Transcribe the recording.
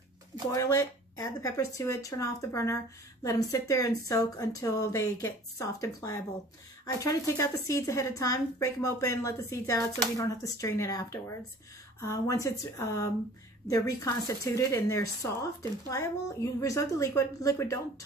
Boil it, add the peppers to it, turn off the burner, let them sit there and soak until they get soft and pliable. I try to take out the seeds ahead of time, break them open, let the seeds out so you don't have to strain it afterwards. Once they're reconstituted and they're soft and pliable, you reserve the liquid. Don't